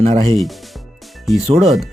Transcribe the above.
येणार आहे. ही सोडत.